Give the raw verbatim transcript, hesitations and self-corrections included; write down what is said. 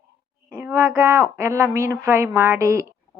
ಇವಾಗ ಎಲ್ಲ ಮೀನು ಫ್ರೈ ಮಾಡಿ.